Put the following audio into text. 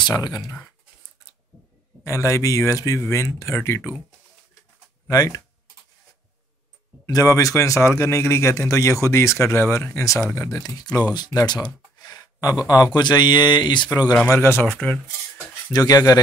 Install करना, libusb Win32, right. जब आप इसको इंस्टॉल करने के लिए कहते हैं तो ये खुद ही इसका ड्राइवर इंस्टॉल कर देती, close, that's all. अब आपको चाहिए इस प्रोग्रामर का सॉफ्टवेयर जो क्या करे।